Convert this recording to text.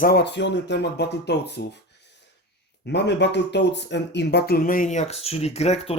Załatwiony temat Battletoadsów. Mamy Battletoads in Battle Maniacs, czyli grę, która